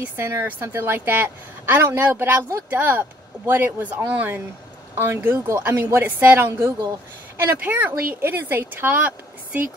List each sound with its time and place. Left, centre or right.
0.0 s speech: right